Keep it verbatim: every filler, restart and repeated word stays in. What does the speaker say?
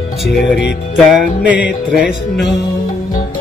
Ceritane tresno.